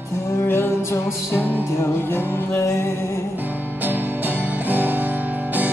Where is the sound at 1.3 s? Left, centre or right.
Right.